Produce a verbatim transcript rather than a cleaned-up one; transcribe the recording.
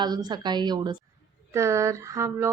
अजून सकाळी एवढं. तर हा ब्लॉग.